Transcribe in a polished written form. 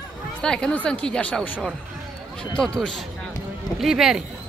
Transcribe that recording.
Stai că nu se închide așa ușor. Și totuși, liberi.